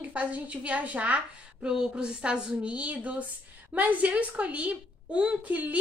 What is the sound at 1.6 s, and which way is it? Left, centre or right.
A woman's voice, centre.